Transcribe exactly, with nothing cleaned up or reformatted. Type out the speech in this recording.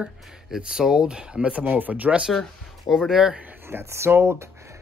It's sold. I met someone with a dresser over there. That's sold.